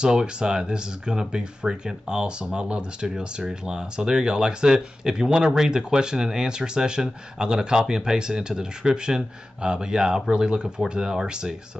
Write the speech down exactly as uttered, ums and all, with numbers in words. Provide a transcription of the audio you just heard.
So excited. This is gonna be freaking awesome. I love the Studio Series line. So there you go. Like I said, if you wanna read the question and answer session, I'm gonna copy and paste it into the description. Uh, but yeah, I'm really looking forward to that R C. So.